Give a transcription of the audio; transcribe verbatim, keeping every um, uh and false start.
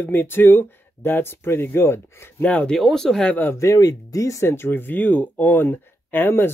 Me two, that's pretty good. Now, they also have a very decent review on Amazon.